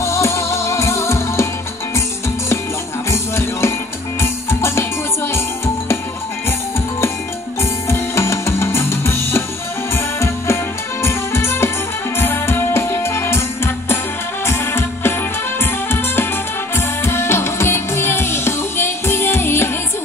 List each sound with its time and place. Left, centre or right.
0.0 s music: left
3.1 s music: left
7.9 s music: left
14.4 s music: left